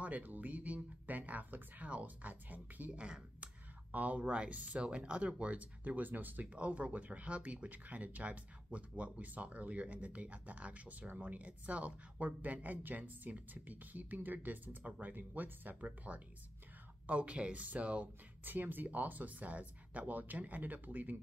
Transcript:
Leaving Ben Affleck's house at 10 p.m. All right, so in other words, there was no sleepover with her hubby, which kind of jibes with what we saw earlier in the day at the actual ceremony itself, where Ben and Jen seemed to be keeping their distance, arriving with separate parties. Okay, so TMZ also says that while Jen ended up leaving